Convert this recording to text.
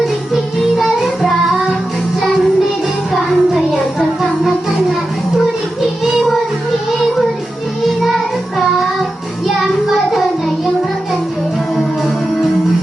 ดอีกทีได้หรือเปล่า ฉันไม่ได้ฟังก็อยากจะฟังมาตั้งนานพูดอีกทีพูดอีกทีพูดอีกทีได้หรือเปล่าย้ำว่าเธอน่ะยังรักกันอยู่